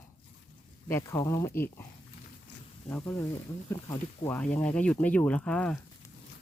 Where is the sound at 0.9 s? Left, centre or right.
Centre.